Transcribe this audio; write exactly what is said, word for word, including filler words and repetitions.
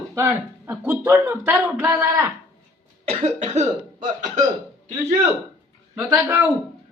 પણ આ કૂતરો નોખતા રોટલા તારા. થયું શું? નતા ખાવું.